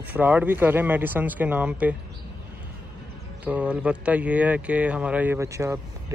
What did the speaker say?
Fraud भी कर रहे हैं मेडिसिन्स के नाम पे। तो अलबत्ता ये है कि हमारा ये बच्चा।